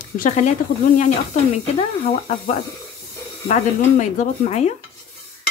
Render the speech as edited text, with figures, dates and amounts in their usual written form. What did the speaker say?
مش هخليها تاخد لون يعني أكتر من كده، هوقف بقى بعد اللون ما يتظبط معايا.